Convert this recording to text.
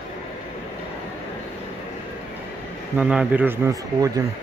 На набережную сходим.